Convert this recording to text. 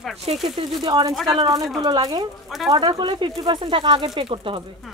সেক্ষেত্রে যদি orange colour অনেকগুলো লাগে অর্ডার করলে 50% টাকা আগে পে করতে হবে।